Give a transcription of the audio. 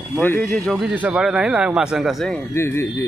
मोदी जी जोगी जी से बड़े नहीं ना उमाशंकर सिंह। जी जी जी।